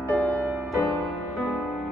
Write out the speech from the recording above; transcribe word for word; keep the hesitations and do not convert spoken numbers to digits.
(no speech)